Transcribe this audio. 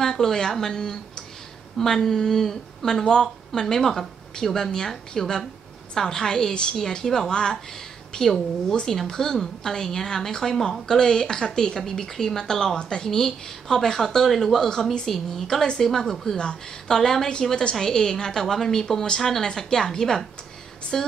ากเลยอะมันวอกมันไม่เหมาะกับผิวแบบเนี้ยผิวแบบสาวไทยเอเชียที่แบบว่า ผิวสีน้ำผึ้งอะไรอย่างเงี้ยนะคะไม่ค่อยเหมาะก็เลยอคติกับ BB ครีมมาตลอด แต่ทีนี้พอไปเคาน์เตอร์เลยรู้ว่าเออเขามีสีนี้ก็เลยซื้อมาเผื่อๆ ตอนแรกไม่ได้คิดว่าจะใช้เองนะคะแต่ว่ามันมีโปรโมชั่นอะไรสักอย่างที่แบบ ซื้อ